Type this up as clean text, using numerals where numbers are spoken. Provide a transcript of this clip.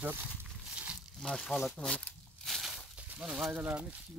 Mana shu holatda mana maydalarni kichik.